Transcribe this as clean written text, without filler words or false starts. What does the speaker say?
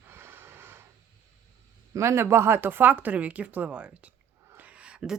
У мене багато факторів, які впливають.